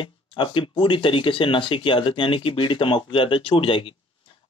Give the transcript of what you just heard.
आपकी पूरी तरीके से नशे की आदत यानी कि बीड़ी तंबाकू की आदत छूट जाएगी।